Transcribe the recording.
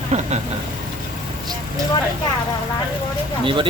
มีบอดี้การ์ดอะร้านมีบอดี้การ์ด มีบอดี้